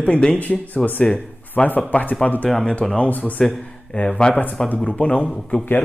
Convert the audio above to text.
Independente se você vai participar do treinamento ou não, se você vai participar do grupo ou não, o que eu quero